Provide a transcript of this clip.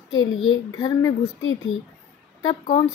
के लिए घर में घुसती थी तब कौन।